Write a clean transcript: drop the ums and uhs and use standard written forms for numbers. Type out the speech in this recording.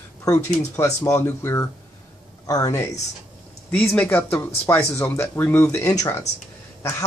Proteins plus small nuclear RNAs. These make up the spliceosome that remove the introns. Now, how